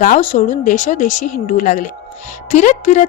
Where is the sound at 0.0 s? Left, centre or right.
Left.